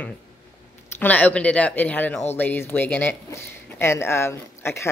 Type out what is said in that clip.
When I opened it up, it had an old lady's wig in it. And I